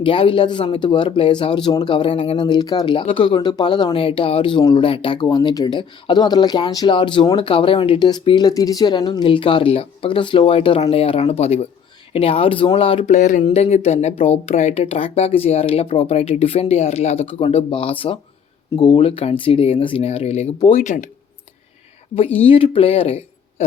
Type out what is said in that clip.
ഗ്യാവ് ഇല്ലാത്ത സമയത്ത് വേറെ പ്ലേയേഴ്സ് ആ ഒരു സോൺ കവർ ചെയ്യാൻ അങ്ങനെ നിൽക്കാറില്ല. അതൊക്കെ കൊണ്ട് പലതവണയായിട്ട് ആ ഒരു സോണിലൂടെ അറ്റാക്ക് വന്നിട്ടുണ്ട്. അതുമാത്രമല്ല, ക്യാൻസൽ ആ ഒരു സോൺ കവർ ചെയ്യാൻ വേണ്ടിയിട്ട് സ്പീഡിൽ തിരിച്ചു വരാനും നിൽക്കാറില്ല. പകരം സ്ലോ ആയിട്ട് റൺ ചെയ്യാറാണ് പതിവ്. ഇനി ആ ഒരു സോണിൽ ആ ഒരു പ്ലെയർ ഉണ്ടെങ്കിൽ തന്നെ പ്രോപ്പറായിട്ട് ട്രാക്ക് ബാക്ക് ചെയ്യാറില്ല, പ്രോപ്പറായിട്ട് ഡിഫെൻഡ് ചെയ്യാറില്ല. അതൊക്കെ കൊണ്ട് Barca goal concede ചെയ്യുന്ന സിനാരിയോയിലേക്ക് പോയിട്ടുണ്ട്. അപ്പോൾ ഈ ഒരു പ്ലെയർ